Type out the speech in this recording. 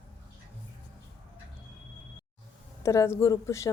तर आज गुरुपुष्य.